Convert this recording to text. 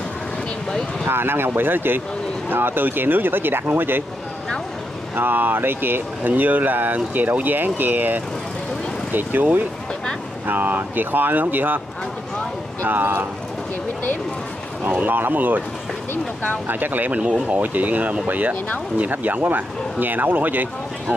Ngàn bị. À, 5.000 một bị hết chị. À, từ chè nước cho tới chè đặc luôn hả chị? Nấu. À, đây chè hình như là chè đậu rán, chè chuối, chè bắp. À, chè kho nữa không chị ha? Chè kho. À, chè vi tím. Ồ, ngon lắm mọi người. Tím rau câu. À, chắc có lẽ mình mua ủng hộ chị một bị á. Nhìn hấp dẫn quá mà. Nhà nấu luôn hả chị?